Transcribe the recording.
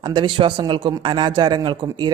അന്ധവിശ്വാസങ്ങൾക്കും അനാചാരങ്ങൾക്കും.